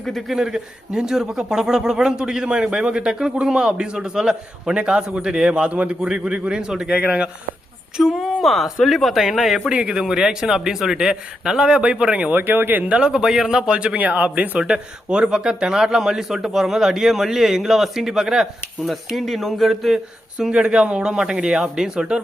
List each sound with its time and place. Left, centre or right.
0.0 s speech: centre
0.3 s a man's voice: centre
7.9 s speech: centre
9.6 s a man's voice: centre
12.3 s speech: right
12.9 s a man's voice: centre
20.4 s a man's voice: centre